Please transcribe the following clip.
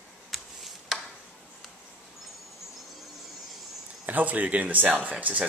And hopefully you're getting the sound effects. This has